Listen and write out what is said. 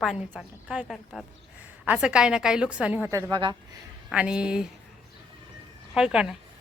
पाणी चाललं. काय करतात असं, काही ना काही नुकसानी होतात बघा. आणि हाय का ना.